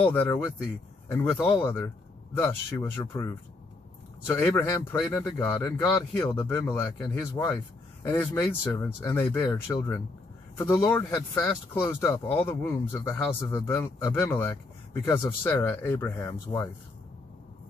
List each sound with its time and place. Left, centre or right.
0.0 s speech: centre
1.5 s speech: centre
4.4 s speech: centre